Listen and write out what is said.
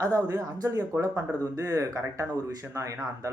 அதாவது அஞ்சலிய கொலை பண்றது வந்து கரெக்ட்டான ஒரு விஷயம் தான். ஏன்னா அந்த